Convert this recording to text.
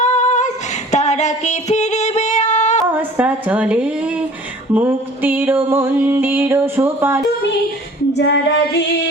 তারা কি ফিরবে? আস্থা চলে মুক্তির মন্দির সোপান। তুমি যারা।